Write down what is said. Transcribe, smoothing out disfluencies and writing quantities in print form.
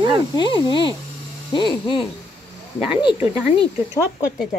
হ্যাঁ হ্যাঁ হ্যাঁ হ্যাঁ হ্যাঁ, জানি তো, জানি তো, সব করতে।